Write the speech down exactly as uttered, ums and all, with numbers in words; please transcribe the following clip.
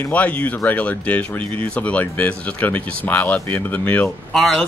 Why use a regular dish when you can use something like this? It's just gonna make you smile at the end of the meal. All right, let's